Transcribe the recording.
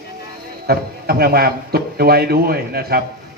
ครับงามๆตุกไว้ด้วยนะครับ